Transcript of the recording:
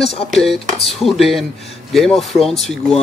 Das Update zu den Game of Thrones Figuren.